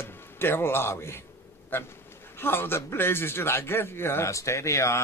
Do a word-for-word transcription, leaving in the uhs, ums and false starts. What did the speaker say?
Devil are we? And how the blazes did I get here? Now, steady on.